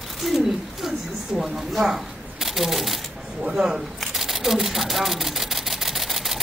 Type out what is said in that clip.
尽自己所能的，就活得更闪亮一些。